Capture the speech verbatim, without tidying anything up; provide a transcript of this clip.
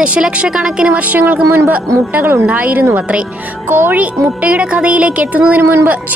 ദശലക്ഷക്കണക്കിന് വർഷങ്ങൾക്ക് മുൻപ് മുട്ടകൾ ഉണ്ടായിരുന്നുവത്രേ. കോഴി മുട്ടയുടെ കഥയിലേക്ക് എത്തുന്നതിന് മുൻപ്.